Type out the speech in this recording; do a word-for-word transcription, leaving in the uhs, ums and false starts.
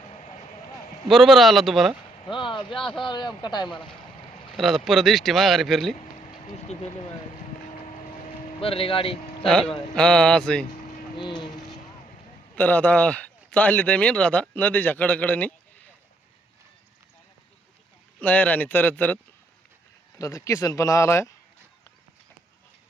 बरोबर आला तू पण. हा, बी असा का टायमाला. तर आता परत इष्टी माघारी फिरली. इष्टी फिरली माघारी. भरली गाडी हा चालली माघारी. हा, असं आहे. हम्म. तर आता चालली तर मेन आता नदीच्या कडकडनी नाही राणी चरत चरत. तर आता किसन पण आलाय.